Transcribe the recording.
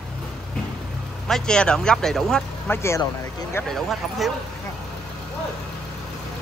Máy che đồ em gấp đầy đủ hết, máy che đồ này kia em gấp đầy đủ hết, không thiếu.